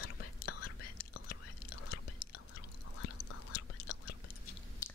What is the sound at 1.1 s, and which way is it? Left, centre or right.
Whispering, left.